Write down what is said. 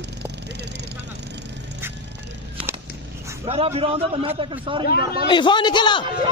میرا بھرا ہوندا تاں میں تے ساری۔ عرفان نکل آ۔